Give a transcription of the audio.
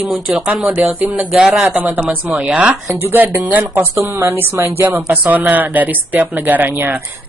Dimunculkan model tim negara teman-teman semua ya, dan juga dengan kostum manis manja mempesona dari setiap negaranya.